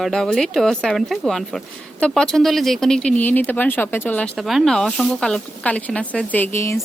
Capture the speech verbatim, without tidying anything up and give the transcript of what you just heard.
double eight seven five one four. তো পছন্দ হলে যে কোনো একটি নিয়ে নিতে পারেন, শপে চলে আসতে পারেন। অসংখ্য কালেকশন আছে, জেগিংস।